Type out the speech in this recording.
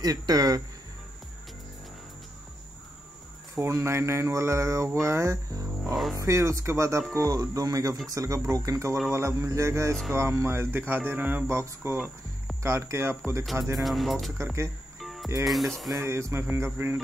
8499 वाला लगा हुआ है। और फिर उसके बाद आपको 2 मेगापिक्सल का ब्रोकन कवर वाला मिल जाएगा। इसको हम दिखा दे रहे हैं, बॉक्स को काट के आपको दिखा दे रहे हैं अनबॉक्स करके। ये इन डिस्प्ले, इसमें फिंगरप्रिंट।